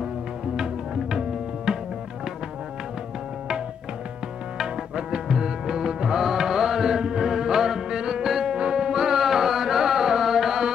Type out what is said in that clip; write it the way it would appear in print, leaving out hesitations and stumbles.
پتت ادھار ہر برد تمہارا۔